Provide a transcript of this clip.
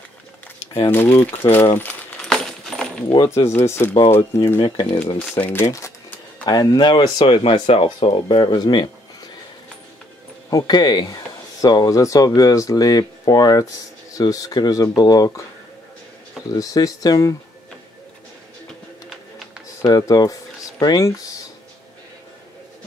And look, what is this about new mechanism thingy? I never saw it myself, so bear with me. Okay, so that's obviously parts to screw the block to the system. Set of springs.